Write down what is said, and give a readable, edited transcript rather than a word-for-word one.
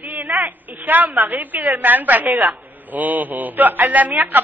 ना ईशा मगरिब के दरमियान पढ़ेगा तो अल्लाह मियाँ।